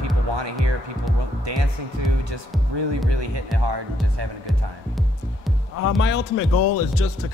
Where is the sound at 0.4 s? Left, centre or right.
Right.